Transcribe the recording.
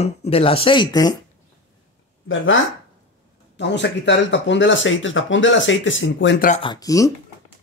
Del aceite, ¿verdad? Vamos a quitar el tapón del aceite. El tapón del aceite se encuentra aquí.